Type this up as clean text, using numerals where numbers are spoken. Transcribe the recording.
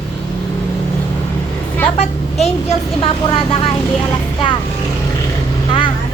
Dapat Angel's Evaporada ka, hindi Alaska. Ha?